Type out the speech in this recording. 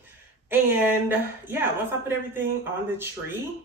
And yeah, once I put everything on the tree,